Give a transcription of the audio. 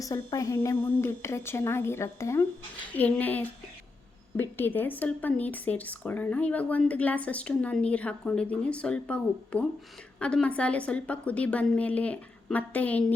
ಸ್ವಲ್ಪ ಎಣ್ಣೆ ಮುಂದಿಟ್ಟರೆ ಚೆನ್ನಾಗಿರುತ್ತೆ. ಎಣ್ಣೆ ಬಿಟ್ಟಿದೆ, ಸ್ವಲ್ಪ ನೀರು ಸೇರಿಸ್ಕೊಳ್ಳೋಣ. ಇವಾಗ ಒಂದು ಗ್ಲಾಸಷ್ಟು ನಾನು ನೀರು ಹಾಕ್ಕೊಂಡಿದ್ದೀನಿ, ಸ್ವಲ್ಪ ಉಪ್ಪು. ಅದು ಮಸಾಲೆ ಸ್ವಲ್ಪ ಕುದಿ ಬಂದಮೇಲೆ ಮತ್ತೆ ಎಣ್ಣೆ.